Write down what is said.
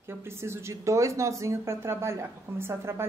Que eu preciso de 2 nozinhos pra trabalhar, pra começar a trabalhar.